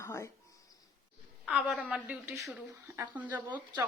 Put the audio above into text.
হয়। আবার আমার ডিউটি শুরু, এখন যাব।